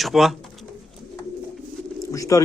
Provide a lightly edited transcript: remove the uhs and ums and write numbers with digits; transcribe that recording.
Çıkma. Kuşlar.